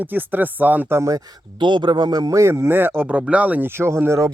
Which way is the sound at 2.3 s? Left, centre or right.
Right.